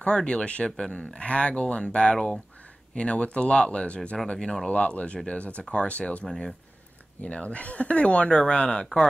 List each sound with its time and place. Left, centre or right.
0.0 s speech: left
0.9 s speech: left
2.1 s speech: centre
3.0 s speech: left
4.3 s speech: centre
4.6 s speech: left
6.2 s speech: centre
7.2 s speech: left
8.4 s speech: left